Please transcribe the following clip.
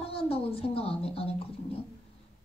사랑한다고는 생각 안 했거든요.